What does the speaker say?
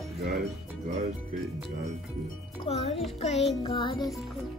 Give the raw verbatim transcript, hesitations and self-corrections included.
God is, God is great and God is good. God is great and God is good.